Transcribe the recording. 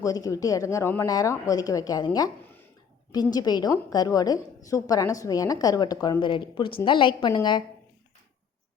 கொதிக்க விட்டு எடுங்க. ரொம்ப நேரம் கொதிக்க வைக்காதீங்க, பிஞ்சு போயிடும் கருவாடு. சூப்பரான சுவையான கருவாட்டு குழம்பு ரெடி. பிடிச்சிருந்தா லைக் பண்ணுங்கள்.